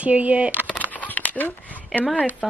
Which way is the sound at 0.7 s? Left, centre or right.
Left.